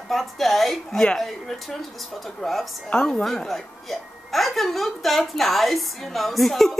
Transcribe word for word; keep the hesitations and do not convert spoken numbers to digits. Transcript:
Bad day, Yeah. I, I return to these photographs and I think Oh, right. like, yeah, I can look that nice, you know. So.